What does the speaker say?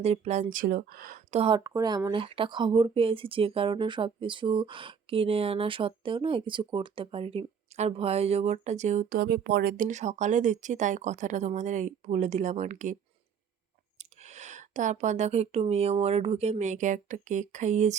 Plan ছিল। তো hot করে এমন একটা খবর পেয়েছি যে কারণে সব কিছু কিনে আনা সত্ত্বেও না কিছু করতে পারিনি। আর ভয়েস ওভারটা যেহেতু আমি পরের দিন সকালে দিচ্ছি, তাই কথাটা তোমাদের এই বলে দিলাম আর কি। তারপর দেখো একটু মিও মোড়ে ঢুকে মেয়েকে একটা কেক খাইয়েছি।